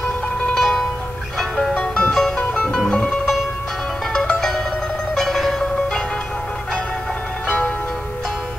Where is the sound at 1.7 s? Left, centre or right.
Centre.